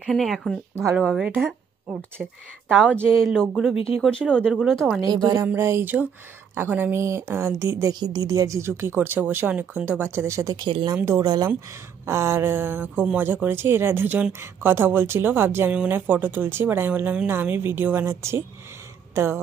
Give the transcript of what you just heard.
এখানে এখন ভালোভাবে এটা উঠছে। তাও যে লোকগুলো বিক্রি করছিল ওদেরগুলো তো অনেক। এবার আমরা এই যে এখন আমি দেখি দিদি আর জিজু কী করছে বসে। অনেকক্ষণ তো বাচ্চাদের সাথে খেললাম, দৌড়ালাম আর খুব মজা করেছি। এরা দুজন কথা বলছিল, ভাবছি আমি মনে হয় ফটো তুলছি, বাট আমি বললাম না, আমি ভিডিও বানাচ্ছি। তো।